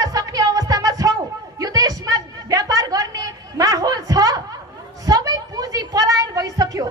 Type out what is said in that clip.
सक्ने अवस्थामा छौँ। यो देशमा व्यापार गर्ने माहौल छ। सबै पुँजी पलायन भइसक्यो।